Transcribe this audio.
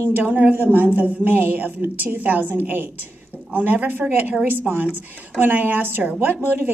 Donor of the Month of May of 2008. I'll never forget her response when I asked her, what motivates